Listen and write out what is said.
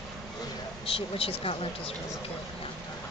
What she's got left is really good.